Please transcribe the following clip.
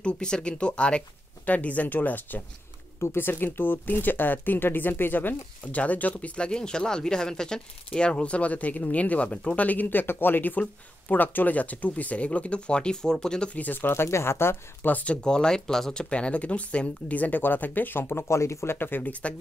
Two পিসের কিন্তু আরেকটা ডিজাইন চলে আসছে। টু পিসের কিন্তু তিনটা ডিজাইন পেয়ে যাবেন। যাদের যত পিস লাগে ইনশাল্লাহ Alvira haven fashion AR wholesale বাজার থেকে কিন্তু নিয়ে নিতে পারবেন। টোটালি কিন্তু একটা কোয়ালিটিফুল প্রোডাক্ট চলে যাচ্ছে টু পিসের। এগুলো কিন্তু 44 পর্যন্ত ফ্রি সাইজ করা থাকবে। হাতা প্লাস হচ্ছে গলায় প্লাস হচ্ছে প্যানেলে কিন্তু সেম ডিজাইনটা করা থাকবে। সম্পূর্ণ কোয়ালিটিফুল একটা ফেব্রিক্স থাকবে।